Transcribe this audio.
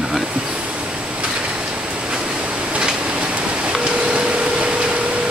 On it.